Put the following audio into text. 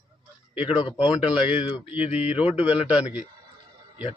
ఇక్కడ ఒక ఫౌంటైన్ లాగా ఇది ఈ రోడ్డు వెళ్ళటానికి.